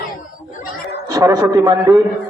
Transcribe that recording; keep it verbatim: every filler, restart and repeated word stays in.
Saraswati Mandi.